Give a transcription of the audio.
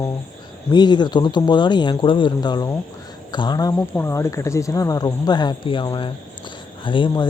மீதி இருக்கிற 99 ஆடு என் கூடவே இருந்தாலும் காணாமல் போன ஆடு கிடச்சிச்சின்னா நான் ரொம்ப ஹாப்பி ஆவேன். அதே மாதிரி.